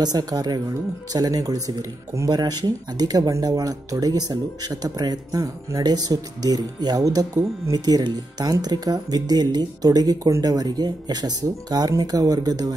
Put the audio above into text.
ಕೆಲಸ ಕಾರ್ಯಗಳು ಚಲನೆಗೊಳಿಸುವಿರಿ. ಕುಂಭರಾಶಿ, ಅಧಿಕ ಬಂಡವಾಳ ತೊಡಗಿಸಲು ಶತಪ್ರಯತ್ನ ನಡೆಸುತ್ತಿದ್ದೀರಿ. ಯಾವುದಕ್ಕೂ ಮಿತಿಯಿರಲಿ. ತಾಂತ್ರಿಕ ವಿದ್ಯೆಯಲ್ಲಿ ತೊಡಗಿಕೊಂಡವರಿಗೆ ಯಶಸ್ಸು. ಕಾರ್ಮಿಕ ವರ್ಗದವರಿಗೆ.